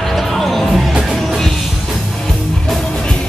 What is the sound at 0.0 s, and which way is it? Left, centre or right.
Music, centre.